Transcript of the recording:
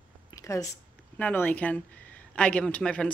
Because not only can I give them to my friends,